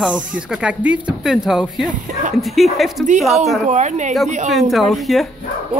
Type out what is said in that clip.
Hoofdjes. Kijk, die heeft een punthoofdje. En die heeft een platter. Die ook hoor. Nee, die ook een punthoofdje.